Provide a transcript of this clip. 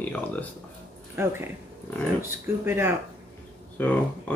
All this stuff. Okay. All right. So scoop it out. So.